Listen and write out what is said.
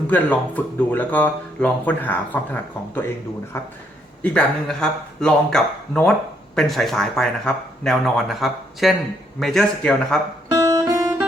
เพื่อนๆลองฝึกดูแล้วก็ลองค้นหาความถนัดของตัวเองดูนะครับ อีกแบบหนึ่งนะครับ ลองกับโน้ตเป็นสายๆไปนะครับ แนวนอนนะครับ เช่น major scale นะครับ